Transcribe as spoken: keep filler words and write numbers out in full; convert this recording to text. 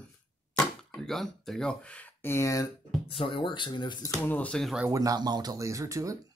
Your gun. There you go. And so it works. I mean, if it's one of those things where I would not mount a laser to it.